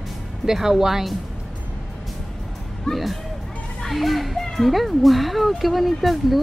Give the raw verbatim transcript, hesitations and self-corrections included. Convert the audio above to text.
De Hawái. Mira. Mira, wow, qué bonitas luces.